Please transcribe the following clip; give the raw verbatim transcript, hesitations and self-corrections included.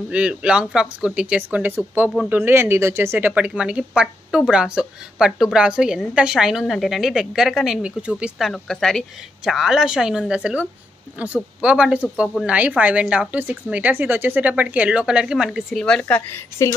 Long frocks కుట్టించేసుకుంటే superb ఉంటుంది. And ఇది వచ్చేసేటప్పటికి మనకి పట్టు బ్రాసో, పట్టు బ్రాసో ఎంత షైన్ ఉందంటేనండి, దగ్గరగా నేను మీకు చూపిస్తాను ఒక్కసారి, చాలా షైన్ ఉంది అసలు. సూపర్బ్ అంటే సూపర్బ్ ఉన్నాయి. Five and half to six meters. ఇది వచ్చేసేటప్పటికి ఎల్లో కలర్కి మనకి సిల్వర్ సిల్వర్.